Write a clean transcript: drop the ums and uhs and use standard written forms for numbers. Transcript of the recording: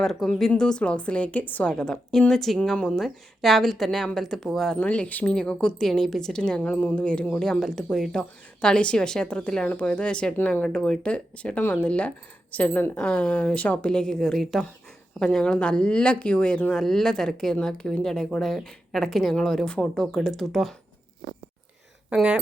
എല്ലാവർക്കും ബിന്ദുസ് വ്ളോഗ്സിലേക്ക് സ്വാഗതം. ഇന്ന് ചിങ്ങം 1 രാവിലെ തന്നെ അമ്പലത്തിൽ പോകാറുണ്ട്. ലക്ഷ്മീനെയൊക്കെ കുത്തി എണീപ്പിച്ചിട്ട് ഞങ്ങൾ മൂന്ന് പേരും കൂടി അമ്പലത്തിൽ പോയിട്ടോ. തളി ശിവക്ഷേത്രത്തിലാണ് പോയത്. ചേട്ടൻ അങ്ങോട്ട് പോയിട്ട് ചേട്ടൻ വന്നില്ല. ചേട്ടൻ ഷോപ്പിലേക്ക് കയറിയിട്ടോ. അപ്പം ഞങ്ങൾ നല്ല ക്യൂ ആയിരുന്നു, നല്ല തിരക്കായിരുന്നു. ആ ക്യൂവിന്റെ ഇടയിൽ കൂടെ ഇടയ്ക്ക് ഞങ്ങൾ ഓരോ ഫോട്ടോ ഒക്കെ എടുത്തു കേട്ടോ. അങ്ങനെ.